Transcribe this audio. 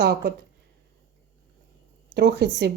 Так от. Трохи цибулі.